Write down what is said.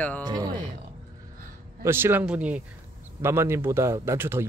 최고예요. 신랑분이 마마님보다 난초 더.